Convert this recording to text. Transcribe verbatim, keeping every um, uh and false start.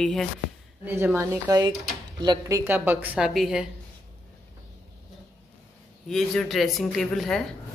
है। पुराने ज़माने का एक लकड़ी का बक्सा भी है। ये जो ड्रेसिंग टेबल है।